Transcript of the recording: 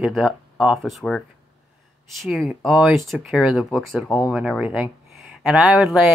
Did the office work. She always took care of the books at home and everything. And I would lay.